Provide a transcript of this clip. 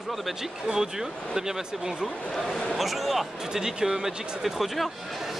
Joueur de Magic, oh mon dieu, Damien Basset, bonjour. Bonjour. Tu t'es dit que Magic c'était trop dur?